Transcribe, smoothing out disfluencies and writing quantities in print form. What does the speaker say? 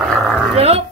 Yep.